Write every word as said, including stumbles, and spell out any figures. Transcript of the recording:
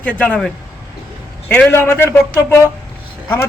জানাবেন। এই হলো আমাদের বক্তব্য। আমাদের।